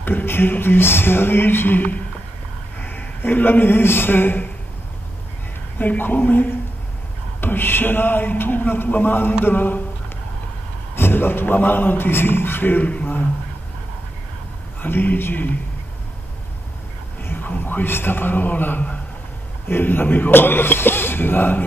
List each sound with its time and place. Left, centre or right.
0.0 s a man's voice: left
5.8 s a woman's voice: left
11.0 s speech: left
13.0 s a sound: left
14.8 s a woman's voice: left
17.2 s a sound: left
17.5 s a man's voice: left